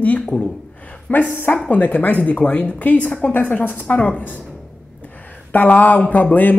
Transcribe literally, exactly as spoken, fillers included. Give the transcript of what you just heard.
Ridículo. Mas sabe quando é que é mais ridículo ainda? Porque é isso que acontece nas nossas paróquias. Tá lá um problema.